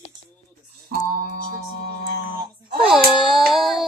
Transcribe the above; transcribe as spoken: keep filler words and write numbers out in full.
ほー。